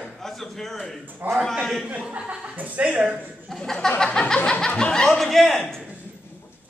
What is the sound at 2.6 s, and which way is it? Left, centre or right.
Speech, right.